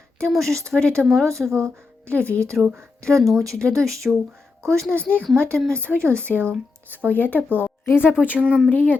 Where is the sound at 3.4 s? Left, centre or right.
Right.